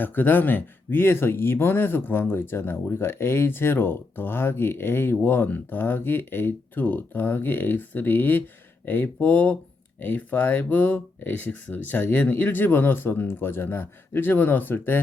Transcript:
자, 그 다음에 위에서 2번에서 구한 거 있잖아. 우리가 A0 더하기 A1 더하기 A2 더하기 A3, A4, A5, A6. 자, 얘는 1 집어넣었던 거잖아. 1 집어넣었을 때.